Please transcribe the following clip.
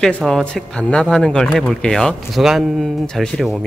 에서 책 반납하는 걸 해볼게요. 도서관 자료실에 오면.